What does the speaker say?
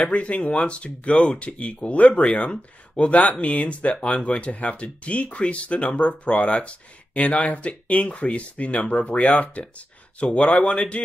Everything wants to go to equilibrium. Well, that means that I'm going to have to decrease the number of products and I have to increase the number of reactants. So what I want to do